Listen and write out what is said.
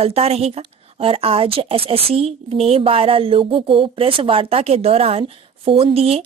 चलता रहेगा। और आज एसएससी ने 12 लोगों को प्रेस वार्ता के दौरान फोन दिए।